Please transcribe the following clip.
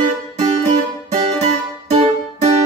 (no speech)